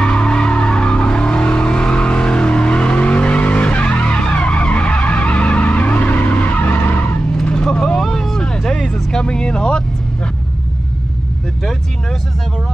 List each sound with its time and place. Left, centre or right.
0.0 s vehicle: left
7.8 s vehicle: centre